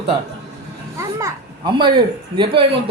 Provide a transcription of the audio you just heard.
அம்மா. அம்மா, இது எப்போ வாங்கி?